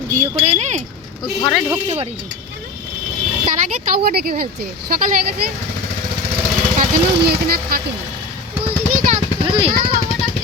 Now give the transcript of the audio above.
বিয়ে করে এনে ওই ঘরে ঢুকতে পারিনি, তার আগে কাউয়া ডেকে ফেলছে, সকাল হয়ে গেছে, তার জন্য উনি এখানে আর থাকেনি, বুঝলি?